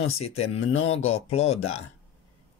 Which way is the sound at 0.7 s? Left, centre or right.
Left.